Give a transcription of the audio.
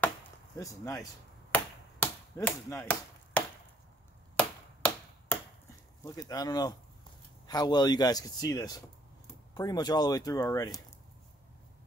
This is nice. This is nice. Look at, I don't know how well you guys could see this. Pretty much all the way through already.